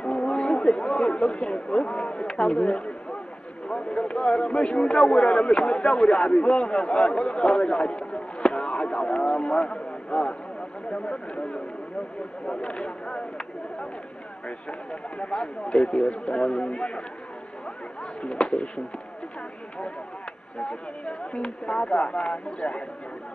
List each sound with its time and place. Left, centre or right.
0.2 s a sound: left
1.3 s speech: left
4.9 s a man's voice: centre
6.1 s a man's voice: centre
14.7 s speech: left
15.7 s a man's voice: centre
16.0 s speech: centre
18.2 s speech: centre
20.6 s speech: left